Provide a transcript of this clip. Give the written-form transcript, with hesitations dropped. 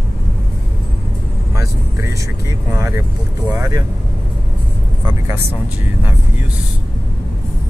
Mais um trecho aqui com a área portuária, fabricação de navios.